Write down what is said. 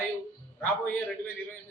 రాబోయే 2028.